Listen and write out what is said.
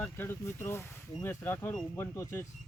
ખેડૂત મિત્રો, Umesh Rathod, Ubuntu seeds.